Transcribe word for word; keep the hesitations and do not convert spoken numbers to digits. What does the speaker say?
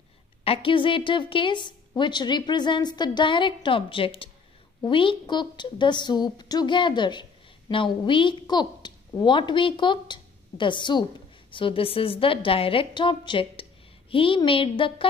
Accusative case, which represents the direct object. We cooked the soup together. Now we cooked. What we cooked? The soup. So this is the direct object. He made the